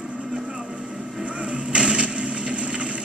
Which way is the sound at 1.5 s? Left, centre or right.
Right.